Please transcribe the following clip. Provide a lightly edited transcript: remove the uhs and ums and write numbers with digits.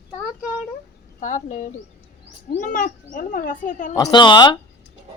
తాత లేడు. ఉండమ్మా, వెళ్ళమ్మా, అసలు. వస్తున్నావా?